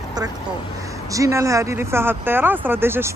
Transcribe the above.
الطريق طول. جينا لهذه اللي فيها التيراس، راه déjà.